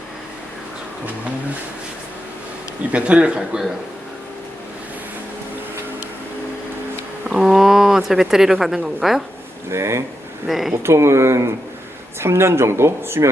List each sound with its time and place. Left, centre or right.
2.9 s speech: right
7.3 s speech: centre
9.7 s speech: right
10.4 s speech: centre
10.8 s speech: right